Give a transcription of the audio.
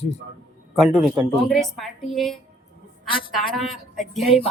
Continue, continue. Congress પાર્ટીએ આ કાળા અધ્યાયમાં.